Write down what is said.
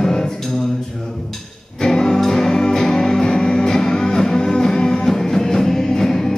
God's gonna trouble water.